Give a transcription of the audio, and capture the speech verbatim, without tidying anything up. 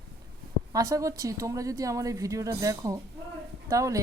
আশা করছি তোমরা যদি আমার এই ভিডিওটা দেখো, তাহলে।